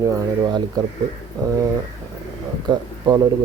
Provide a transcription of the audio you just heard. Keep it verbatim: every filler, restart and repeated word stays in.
ഒരു വാൽക്കറുപ്പ് ഒക്കെ പോലൊരു.